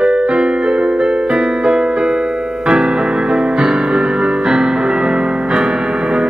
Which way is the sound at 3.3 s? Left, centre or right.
Centre.